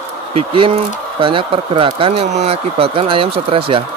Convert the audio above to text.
bikin banyak pergerakan yang mengakibatkan ayam stres ya.